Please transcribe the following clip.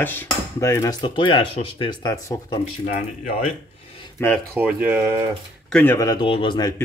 De én ezt a tojásos tésztát szoktam csinálni, jaj, mert hogy könnyebb vele dolgozni egy.